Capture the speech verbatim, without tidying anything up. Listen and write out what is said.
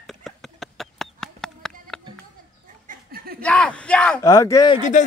Ya, ya. Ok, quítense.